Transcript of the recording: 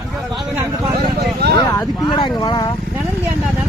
அதுக்கு இல்லடா, இங்க வாடா.